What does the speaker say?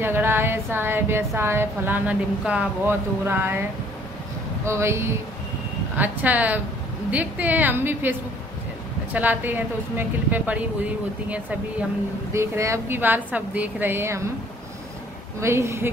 झगड़ा ऐसा है वैसा है, फलाना ढिमका बहुत हो रहा है। और वही अच्छा देखते हैं, हम भी फेसबुक चलाते हैं तो उसमें क्लिपें पड़ी हुई होती हैं, सभी हम देख रहे हैं। अब की बार सब देख रहे हैं हम वही।